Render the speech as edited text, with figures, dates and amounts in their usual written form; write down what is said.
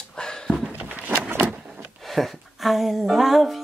I love.